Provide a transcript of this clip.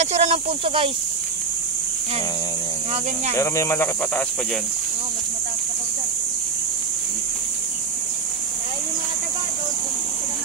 Tsura ng punso, guys. Yan. Yan. Mga ganyan. Pero may malaki pataas pa dyan. Oo, mas mataas pa daw dyan. Dahil yung mga taga doon, kung sila.